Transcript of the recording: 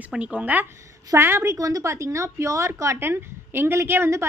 பண்ணிக்கோங்க. ஃபேப்ரிக் வந்து பார்த்தீங்கன்னா பியோர் காட்டன். எங்களுக்கே வந்து.